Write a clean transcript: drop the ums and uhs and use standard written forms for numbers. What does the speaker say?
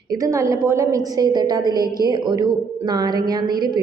ഇത് നല്ലപോലെ മിക്സ് ചെയ്തിട്ട് അതിലേക്ക് ഒരു നാരങ്ങാനീര്.